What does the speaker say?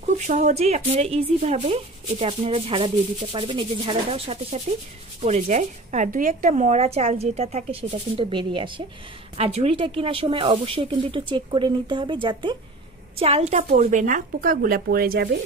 খুব সহজেই আপনারা ইজিভাবে এটা আপনারা ঝাড়া দিয়ে দিতে পারবেন। এই যে ঝাড়া দেওয়ার সাথে সাথেই পড়ে যায়, আর দুই একটা মরা চাল যেটা থাকে সেটা কিন্তু বেরিয়ে আসে। আর ঝুড়িটা কেনার সময় অবশ্যই কিন্তু একটু চেক করে নিতে হবে যাতে চালটা পড়বে না, পোকাগুলা পড়ে যাবে।